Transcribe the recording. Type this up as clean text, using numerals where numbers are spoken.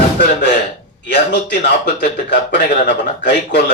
கர்த்தர் இந்த 248 கற்பனைகள் என்ன பண்ண கை கொள்ள.